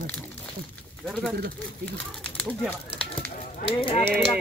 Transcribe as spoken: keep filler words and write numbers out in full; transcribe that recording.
ए.